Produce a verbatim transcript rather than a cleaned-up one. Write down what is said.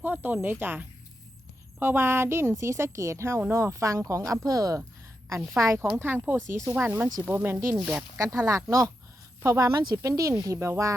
พ่อต้นเลยจ้ะ เพราะว่าดินศรีสะเกษเฮาเนาะฟังของอำเภอ อันฝ่ายของทางโพธิ์ศรีสุวรรณมันสิบ่แม่นดินแบบกันทะลักเนาะเพราะว่ามันสิเป็นดินที่แบบว่า